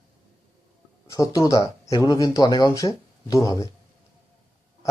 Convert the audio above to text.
শত্রুতা এগুলো কিন্তু অনেক অংশে দূর হবে।